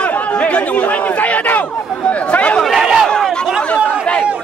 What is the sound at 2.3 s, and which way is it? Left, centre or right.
Chatter, left.